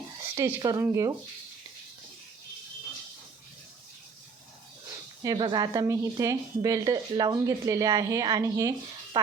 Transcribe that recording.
Stitch करून घेऊ. हे बघा, आता मी इथे बेल्ट लावून घेतलेले आहे आणि हे.